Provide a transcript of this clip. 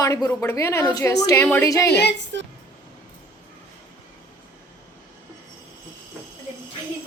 પાણી ભરવું પડે ને, એનું જે સ્ટેમ અડી જાય ને. અરે.